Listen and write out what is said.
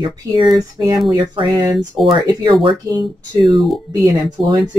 Your peers, family, or friends, or if you're working to be an influencer.